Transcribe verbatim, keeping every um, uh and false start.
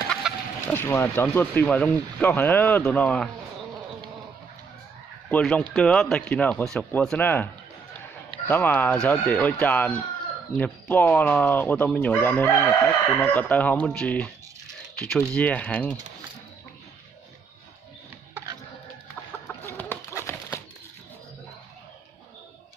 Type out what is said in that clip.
但是嘛，讲做对嘛，用高很多nó mà qua rong cơ tại kia nào có小qua thế nè. Đó mà sao để ôi cha nhập bao nó ô tô mình nhỏ ra nên mình nhập cái của nó có tay họ muốn gì chỉ cho ye hàng.